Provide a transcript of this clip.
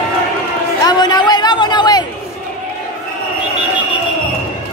Vamos, Nahuel, vamos, Nahuel.